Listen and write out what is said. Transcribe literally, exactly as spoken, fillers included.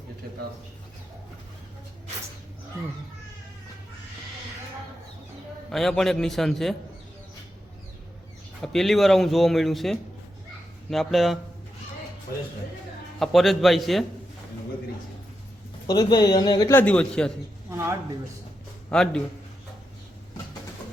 અહીંયા પણ એક નિશાન છે. આ પહેલી વાર આવું જોવા મળ્યું છે. ને આપણે આ પરેશભાઈ છે. પરેશભાઈ, અને કેટલા દિવસ થયા છે? આઠ દિવસ. આઠ દિવસ.